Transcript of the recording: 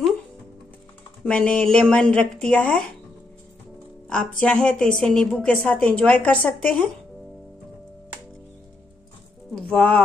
मैंने लेमन रख दिया है, आप चाहे तो इसे नींबू के साथ एंजॉय कर सकते हैं। वाह।